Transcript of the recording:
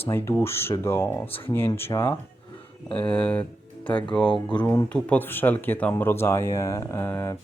Najdłuższy do schnięcia tego gruntu pod wszelkie tam rodzaje.